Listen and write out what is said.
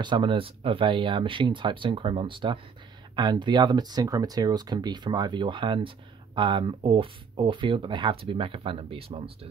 Summoners of a machine type synchro monster, and the other synchro materials can be from either your hand or field, but they have to be Mecha Phantom Beast monsters.